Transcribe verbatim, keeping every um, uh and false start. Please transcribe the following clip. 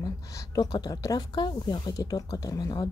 To'rt qator травка, u yog'iga to'rt qator mana.